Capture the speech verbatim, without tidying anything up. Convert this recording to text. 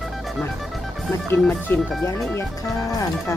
มา มากินมาชิมกับยายละเอียดค่ะนะคะ